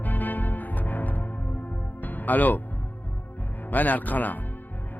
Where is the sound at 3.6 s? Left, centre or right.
Left.